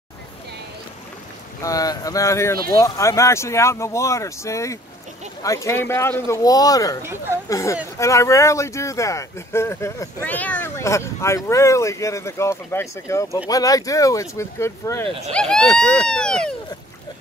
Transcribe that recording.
I'm out here in the water. I'm actually out in the water, see? I came out in the water. And I rarely do that. Rarely. I rarely get in the Gulf of Mexico, but when I do, it's with good friends.